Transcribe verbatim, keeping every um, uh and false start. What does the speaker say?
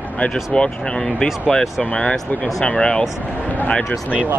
I just walked on this place, so my eyes looking somewhere else. I just need